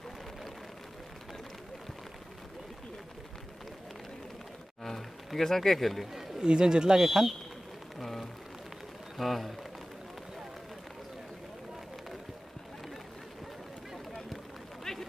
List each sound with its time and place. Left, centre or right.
4.8 s speech: centre
6.4 s speech: right
7.0 s speech: centre
8.0 s a sound: centre
9.1 s speech: centre